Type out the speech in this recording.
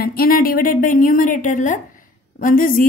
ஏன்னா divided by நியூமரேட்டரில் வந்து 0.